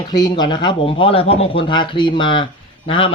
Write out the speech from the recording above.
คลีนก่อนนะครับผมเพราะอะไรเพราะบางคนทาครีมมานะฮะ